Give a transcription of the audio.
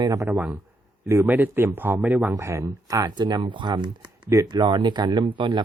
ระมัดระวัง หรือไม่ได้เตรียมพร้อมไม่ได้วางแผน อาจจะนำความเดือดร้อนในการเริ่มต้นและ